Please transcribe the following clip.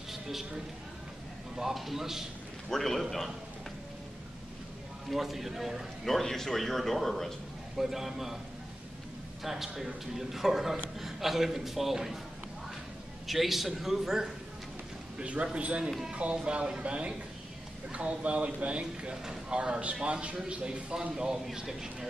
District of Optimus. Where do you live, Don? North of Eudora. North, you so you're a Eudora resident. But I'm a taxpayer to Eudora. I live in Foley. Jason Hoover is representing the Kaw Valley Bank. The Kaw Valley Bank are our sponsors. They fund all these dictionaries.